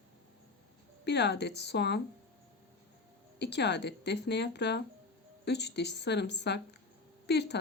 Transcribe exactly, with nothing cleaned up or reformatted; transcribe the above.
bir adet soğan, iki adet defne yaprağı, üç diş sarımsak, bir